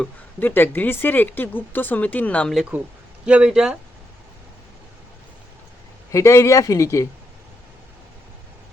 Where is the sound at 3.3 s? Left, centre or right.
Centre.